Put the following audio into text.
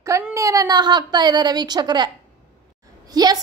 ಕಣ್ಣೀರನ್ನ ಹಾಕ್ತಾ ಇದ್ದಾರೆ ವೀಕ್ಷಕರೇ. ಎಸ್.